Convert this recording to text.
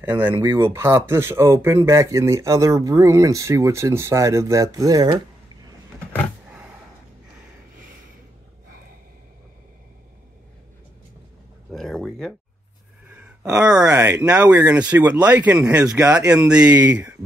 And then we will pop this open back in the other room and see what's inside of that there. There we go. All right, now we're going to see what Lycan has got in the